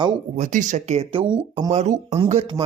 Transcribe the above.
વધી શકે તેવું અમારું અંગત.